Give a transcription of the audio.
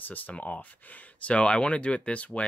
System off. So I want to do it this way.